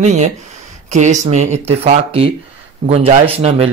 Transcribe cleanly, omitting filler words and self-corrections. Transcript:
नहीं है कि इसमें इत्तेफाक की गुंजाइश न मिले।